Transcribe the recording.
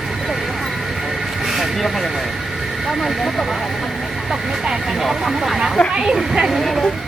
แต่นี่เราทำยังไง ก็มันก็ตก ตกไม่แตกแต่ไม่ต้องทำตกนะไม่